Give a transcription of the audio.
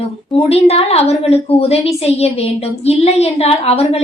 முடிந்தால் அவர்களுக்கு உதவி செய்ய வேண்டும். இல்லை என்றால் அவர்களை.